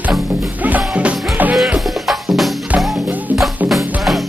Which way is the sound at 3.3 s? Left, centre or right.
Right.